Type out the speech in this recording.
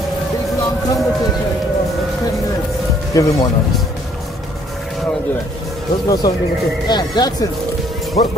Big long conversation for 10 minutes. Give him one of these. I don't do that. Let's go something. Yeah, Jackson. What?